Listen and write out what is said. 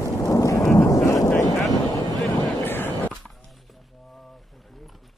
And the Sanate capital of Leda.